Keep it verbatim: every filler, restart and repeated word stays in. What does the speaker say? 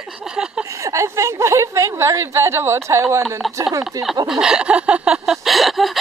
I think I think very bad about Taiwan and German people.